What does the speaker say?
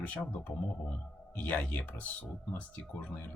Включав допомогу "Я є" присутності кожної.